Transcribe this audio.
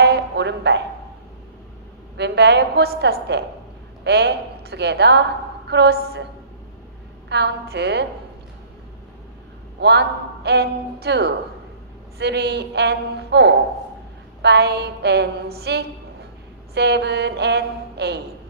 오른발, 왼발 coaster step, back together cross, 카운트 1 and 2, 3 and 4, 5 and 6, 7 and 8.